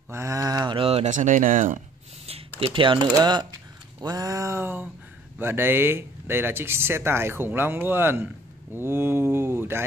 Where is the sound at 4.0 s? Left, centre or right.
Right.